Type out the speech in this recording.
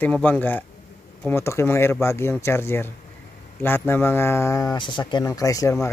Mabangga, pumutok yung mga airbag, yung charger. Lahat ng mga sasakyan ng Chrysler, mga